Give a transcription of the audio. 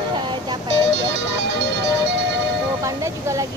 Capek biasa Amanda. Tuh Panda juga lagi.